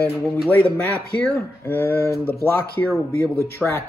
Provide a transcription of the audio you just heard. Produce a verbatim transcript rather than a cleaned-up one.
And when we lay the map here and the block here, we'll be able to track.